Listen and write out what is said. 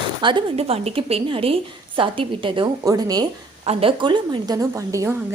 அது வந்து வண்டிக்கு பின்னாடி சாத்தி விட்டதும் உடனே அந்த குள்ள மனிதனும் வண்டியும் அங்கே.